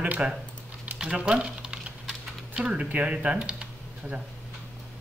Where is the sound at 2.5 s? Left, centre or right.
Centre.